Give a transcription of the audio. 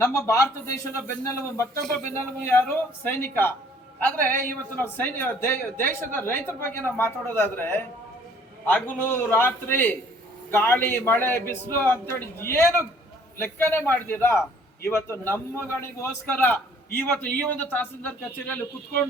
ನಮ್ಮ ಭಾರತ ದೇಶದ ಬೆನ್ನೆಲುಬು, ಮತ್ತೊಬ್ಬ ಬೆನ್ನೆಲುಬು ಯಾರು? ಸೈನಿಕ. ಆದ್ರೆ ಇವತ್ತು ನಾವು ದೇಶದ ರೈತರ ಬಗ್ಗೆ ನಾವು ಮಾತಾಡೋದಾದ್ರೆ, ಹಗಲು ರಾತ್ರಿ, ಗಾಳಿ ಮಳೆ ಬಿಸಿಲು ಅಂತೇಳಿ ಏನು ಲೆಕ್ಕನೆ ಮಾಡ್ದಿರಾ ಇವತ್ತು ನಮ್ಮಗಳಿಗೋಸ್ಕರ ಇವತ್ತು ಈ ಒಂದು ತಹಸೀಲ್ದಾರ್ ಕಚೇರಿಯಲ್ಲಿ ಕುತ್ಕೊಂಡು.